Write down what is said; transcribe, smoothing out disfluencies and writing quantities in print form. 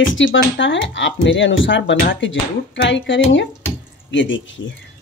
Tasty बनता है। आप मेरे अनुसार बना के ज़रूर ट्राई करेंगे। ये देखिए।